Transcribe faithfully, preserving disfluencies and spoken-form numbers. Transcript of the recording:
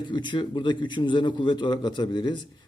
üçü buradaki üçün üzerine kuvvet olarak atabiliriz.